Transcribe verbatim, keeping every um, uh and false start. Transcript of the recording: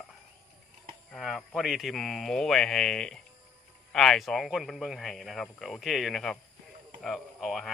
อ่าพอดีทิมหมูไว้ให้ อ้ายสองคนเพิ่นเบิ่งให้นะครับก็โอเคอยู่นะครับ เอาเอาอาหาร